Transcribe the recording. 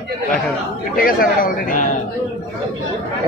রাখেন। ঠিক আছে, আমরা অলরেডি। হ্যাঁ।